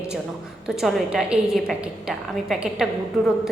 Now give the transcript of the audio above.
জন্য। তো চলো, এটা এই যে প্যাকেটটা, আমি প্যাকেটটা গুড্ডুর।